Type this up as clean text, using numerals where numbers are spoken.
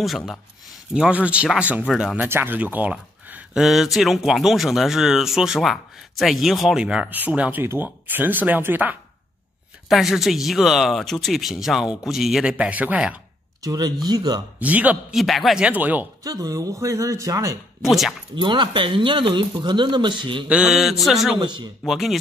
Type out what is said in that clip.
省的，你要是其他省份的，那价值就高了。这种广东省的是，说实话，在银行里面数量最多，存世量最大。但是这一个就这品相，我估计也得百十块呀。就这一个，一个100块钱左右。这东西我怀疑它是假的，不假。用了百十年的东西不可能那么新。这是我给你。